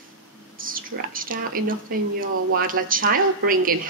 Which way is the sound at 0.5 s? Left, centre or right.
Right.